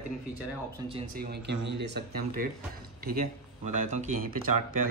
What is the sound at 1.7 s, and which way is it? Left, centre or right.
Speech, right.